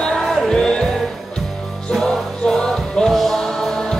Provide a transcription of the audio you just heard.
Sok-sok.